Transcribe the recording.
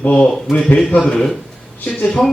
뭐 우리 데이터들을 실제.